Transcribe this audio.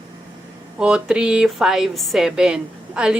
O 3, 5, 7. Alin